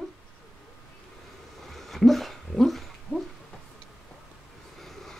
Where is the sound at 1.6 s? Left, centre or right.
Centre.